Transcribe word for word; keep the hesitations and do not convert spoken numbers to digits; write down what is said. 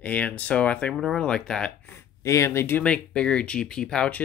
And so I think I'm gonna run it like that. And they do make bigger G P pouches.